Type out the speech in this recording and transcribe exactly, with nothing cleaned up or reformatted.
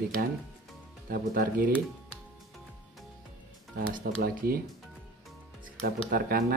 Kita putar kiri, kita stop lagi, kita putar kanan.